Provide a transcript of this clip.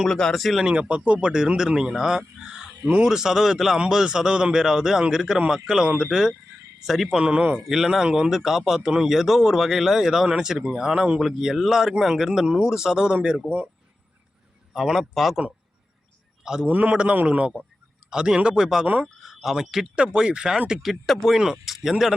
உங்களுக்கு அரசியலில் நீங்கள் பக்குவப்பட்டு இருந்திருந்தீங்கன்னா 100% 50% பேராவது அங்கே இருக்கிற மக்களை வந்துட்டு சரி பண்ணணும், இல்லைன்னா அங்கே வந்து காப்பாற்றணும், ஏதோ ஒரு வகையில் ஏதாவது நினச்சிருப்பீங்க. ஆனால் உங்களுக்கு எல்லாருக்குமே அங்கே இருந்த 100% பேருக்கும் அவனை பார்க்கணும், அது ஒன்று மட்டும்தான் உங்களுக்கு நோக்கம். அதுவும் எங்கே போய் பார்க்கணும்? அவன் கிட்ட போய் ஃபேண்ட்டு கிட்ட போயிடணும். எந்த இடம்?